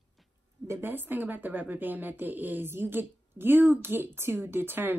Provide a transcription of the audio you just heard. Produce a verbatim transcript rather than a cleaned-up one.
The best thing about the rubber band method is you get you get to determine.